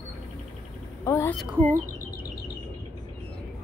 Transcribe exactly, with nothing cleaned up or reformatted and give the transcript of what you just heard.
Oh, that's cool.